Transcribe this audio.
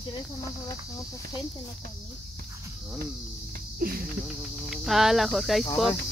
Interesa más hablar con otra gente, no conmigo. Ah, la Jorge es pop.